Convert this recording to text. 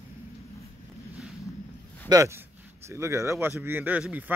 Dutch. See, look at her. That's why she be in there. She be fine.